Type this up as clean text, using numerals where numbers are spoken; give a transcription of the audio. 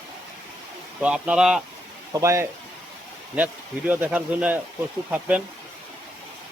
তো আপনারা সবাই নেক্সট ভিডিও দেখার জন্য প্রস্তুত থাকবেন।